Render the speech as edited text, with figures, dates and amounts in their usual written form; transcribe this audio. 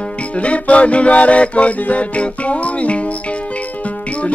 Tuliponunua rekodi zetu 10.